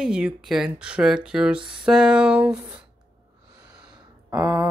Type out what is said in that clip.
You can check yourself.